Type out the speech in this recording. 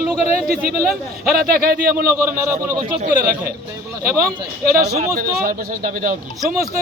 লোকের ডিসিপ্লিন এরা দেখাই দিয়ে মনে করেন এরা মনে করেন চুপ করে রাখে। এবং এটা সমস্ত সর্বশেষ দাবি দাও কি? সমস্ত।